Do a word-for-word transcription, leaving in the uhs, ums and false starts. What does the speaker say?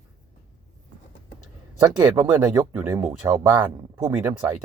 สังเกตว่าเมื่อนายกอยู่ในหมู่ชาวบ้าน ผู้มีน้ำใส